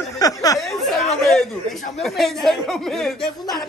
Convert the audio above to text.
Esse é meu medo. Esse é o meu medo. Esse é meu medo. Não devo nada.